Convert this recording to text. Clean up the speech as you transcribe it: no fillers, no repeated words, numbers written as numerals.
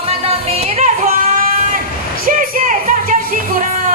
我们的民乐团，谢谢大家辛苦了。